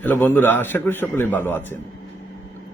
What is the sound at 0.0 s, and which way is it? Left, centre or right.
Speech, centre.